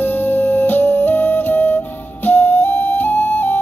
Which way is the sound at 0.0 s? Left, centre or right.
Left.